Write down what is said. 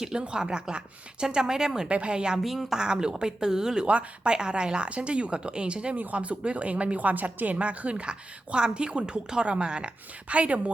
คิดเรื่องความรักละ ฉันจะไม่ได้เหมือนไปพยายามวิ่งตามหรือว่าไปตื้อหรือว่าไปอะไรละ ฉันจะอยู่กับตัวเอง ฉันจะมีความสุขด้วยตัวเอง มันมีความชัดเจนมากขึ้นค่ะ ความที่คุณทุกข์ทรมานอะไพ่ The Moon.